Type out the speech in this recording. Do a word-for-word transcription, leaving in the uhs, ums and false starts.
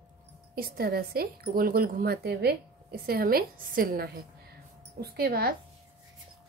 इस तरह से गोल गोल घुमाते हुए इसे हमें सिलना है। उसके बाद।